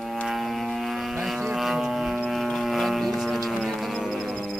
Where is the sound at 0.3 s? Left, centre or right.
Centre.